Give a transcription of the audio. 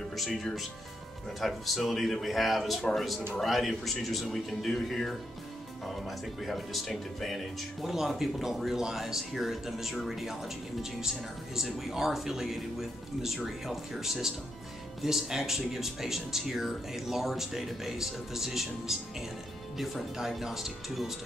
Procedures, and the type of facility that we have as far as the variety of procedures that we can do here, I think we have a distinct advantage. What a lot of people don't realize here at the Missouri Radiology Imaging Center is that we are affiliated with Missouri Healthcare System. This actually gives patients here a large database of physicians and different diagnostic tools to